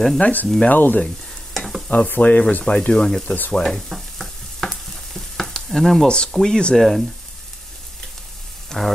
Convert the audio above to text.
A nice melding of flavors by doing it this way. And then we'll squeeze in our